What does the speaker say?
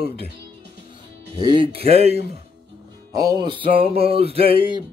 He came on a summer's day.